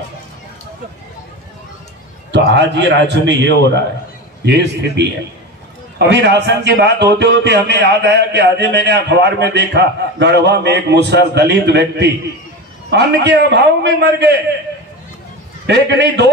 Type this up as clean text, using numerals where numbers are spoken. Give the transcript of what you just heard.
तो आज ये राज्य में ये हो रहा है, ये स्थिति है। अभी राशन की बात होते होते हमें याद आया कि आज ही मैंने अखबार में देखा, गढ़वा में एक मुसहर दलित व्यक्ति अन्न के अभाव में मर गए। एक नहीं दो।